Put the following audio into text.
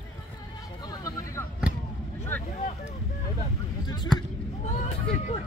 Montez dessus.